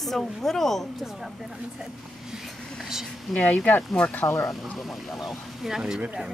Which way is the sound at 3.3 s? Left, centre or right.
Left.